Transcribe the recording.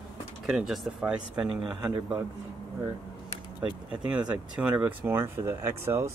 Couldn't justify spending $100 or like I think it was like $200 more for the XLs.